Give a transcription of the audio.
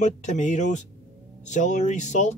Tomatoes, celery salt.